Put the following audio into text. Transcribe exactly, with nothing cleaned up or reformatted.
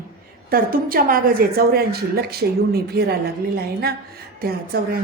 तर तुमच्या मागं जे चौऱ्याऐंशी लक्ष युनी फेरा लागलेला आहे ना, त्या चौऱ्याऐंशी.